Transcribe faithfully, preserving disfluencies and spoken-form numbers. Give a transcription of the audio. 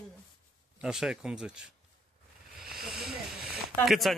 Așa e cum zici. Câți ani?